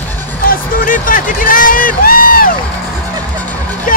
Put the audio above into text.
Ostuni, battiti live!